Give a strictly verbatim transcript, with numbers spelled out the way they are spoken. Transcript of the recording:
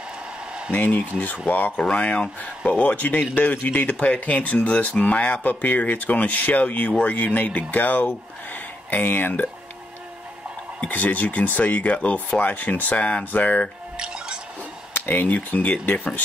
And then you can just walk around. But what you need to do is you need to pay attention to this map up here. It's gonna show you where you need to go. And because as you can see, you got little flashing signs there. And you can get different